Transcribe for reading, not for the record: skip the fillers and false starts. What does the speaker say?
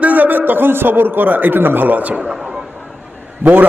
যাবে তখন সবর করা, এটা না ভালো আচরণ। বউর।